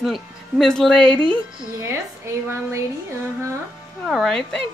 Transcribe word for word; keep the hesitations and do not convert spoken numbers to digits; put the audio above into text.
Miss Lady. Yes, Avon Lady, uh-huh. All right, thank